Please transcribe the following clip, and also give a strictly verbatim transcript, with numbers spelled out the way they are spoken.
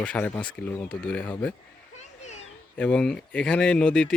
সাড়ে পাঁচ কিলোর মতো দূরে হবে। এবং এখানে এই নদীটি।